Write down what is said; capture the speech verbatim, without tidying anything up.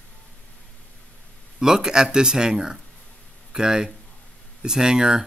Look at this hanger, okay? This hanger.